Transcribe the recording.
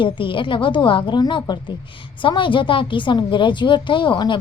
હતી એટલે વધુ આગ્રહ ન કરતી. સમય જતાં કિશન ગ્રેજ્યુએટ થયો અને.